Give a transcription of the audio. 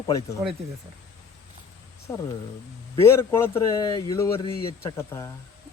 ಕೊಳಿತದ? ಕೊಳಿತಿದೆ sir. Sir, ಬೇರ್ ಕೊಳತ್ರೆ ಇಳುವರಿ ಹೆಚ್ಚಕತ?